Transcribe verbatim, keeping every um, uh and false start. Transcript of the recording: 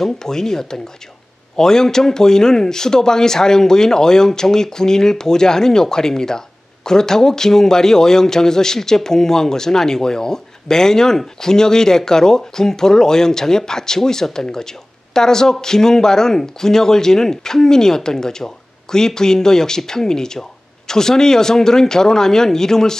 보인이었던 거죠. 어영청 보인은 수도방위 사령부인 어영청의 군인을 보좌하는 역할입니다. 그렇다고 김흥발이 어영청에서 실제 복무한 것은 아니고요. 매년 군역의 대가로 군포를 어영청에 바치고 있었던 거죠. 따라서 김흥발은 군역을 지는 평민이었던 거죠. 그의 부인도 역시 평민이죠. 조선의 여성들은 결혼하면 이름을